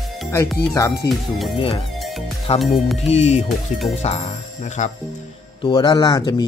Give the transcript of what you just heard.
IG 340เนี่ย ทำมุมที่ 60 องศานะครับ ตัวด้านล่างจะมี